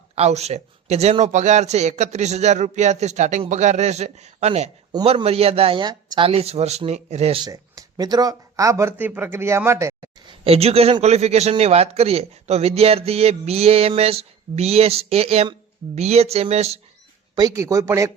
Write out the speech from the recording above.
આવશે, કે જેનો પગાર છે 31,000 રૂપિયાથી સ્ટાર્ટિંગ પગાર રહેશે અને ઉંમર મર્યાદા અહીંયા 40 વર્ષની રહેશે. મિત્રો, આ ભરતી પ્રક્રિયા માટે એજ્યુકેશન ક્વોલિફિકેશનની વાત કરીએ તો વિદ્યાર્થીએ BAMS, BSAM, BHMS પૈકી કોઈ પણ એક.